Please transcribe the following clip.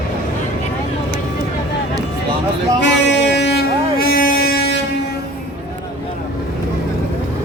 আসসালামু আলাইকুম।